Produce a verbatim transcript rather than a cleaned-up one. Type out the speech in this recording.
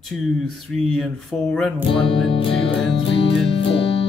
Two, three, and four, and one, and two, and three, and four.